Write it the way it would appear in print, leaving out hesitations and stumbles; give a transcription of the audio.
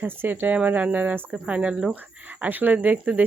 এটাই আমার রান্নার আজকে ফাইনাল লুক। আসলে দেখতে।